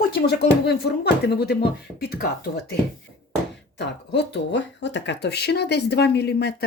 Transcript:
Потім, уже коли ми будемо формувати, ми будемо підкатувати. Так, готово. Отака товщина десь 2 мм.